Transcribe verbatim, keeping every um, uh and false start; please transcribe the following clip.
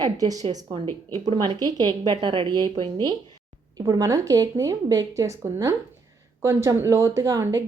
Adjust చేసుకోండి. ఇప్పుడు మనకి cake batter ready అయిపోయింది. ఇప్పుడు మనం కేక్ని బేక్ చేసుకుందాం. కొంచెం లోతుగా ఉండే.